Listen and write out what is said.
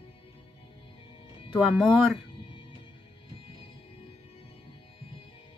Tu amor.